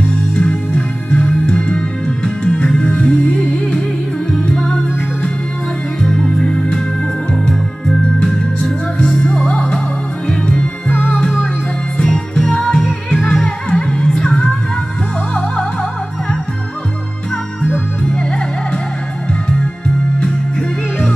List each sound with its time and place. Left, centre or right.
0.4 s music: centre
6.0 s music: centre
8.3 s music: centre
12.0 s music: centre
18.1 s music: centre